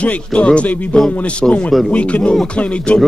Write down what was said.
Drake thugs, they be booing and screwing. We canoe and claim they doing.